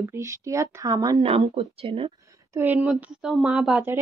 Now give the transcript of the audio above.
বৃষ্টি আর থামার নাম করছে না। তো এর মধ্যে তো মা বাজারে।